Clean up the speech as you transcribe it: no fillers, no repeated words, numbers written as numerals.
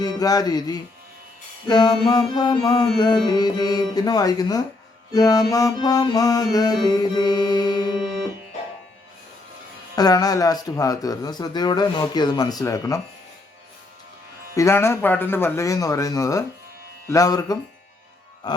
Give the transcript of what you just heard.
ഗ രി രി ഗ മ പ മ ഗ രി രി. പിന്നെ വായിക്കുന്നത് ഗ മ പ മ ഗ രി രി. അതാണ് ലാസ്റ്റ് ഭാഗത്ത് വരുന്നത്. ശ്രദ്ധയോടെ നോക്കി അത് മനസ്സിലാക്കണം. ഇതാണ് പാട്ടിന്റെ പല്ലവി എന്ന് പറയുന്നത്. എല്ലാവർക്കും.